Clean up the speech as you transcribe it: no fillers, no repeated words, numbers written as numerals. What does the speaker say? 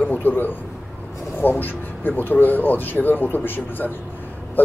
موتور خاموش، به موتور آتش گرفتن موتور بشیم رو زمین.